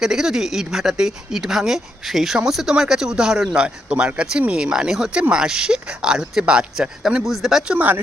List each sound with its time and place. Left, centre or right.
0.0 s speech: centre
7.7 s speech: right